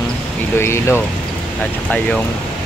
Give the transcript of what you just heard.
Iloilo at saka yung